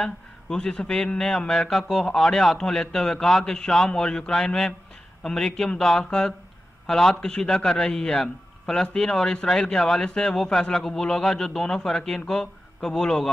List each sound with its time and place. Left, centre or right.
0.0 s a man's voice: centre